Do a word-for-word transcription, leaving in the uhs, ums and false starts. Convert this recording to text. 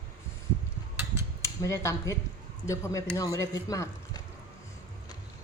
ไม่ได้ตำเผ็ดเดี๋ยวพ่อแม่พี่น้องไม่ได้เผ็ดมาก